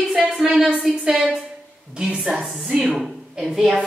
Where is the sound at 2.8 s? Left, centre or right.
Centre.